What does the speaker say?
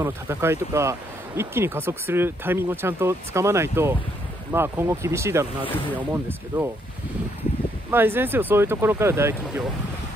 の戦いとか、一気に加速するタイミングをちゃんとつかまないと、まあ今後厳しいだろうなというふうには思うんですけど、まあいずれにせよそういうところから大企業。